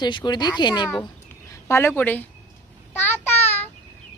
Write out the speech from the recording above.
শেষ করে দিয়ে খেয়ে নেব ভালো করে। টাটা।